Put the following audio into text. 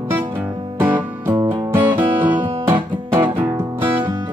(no speech)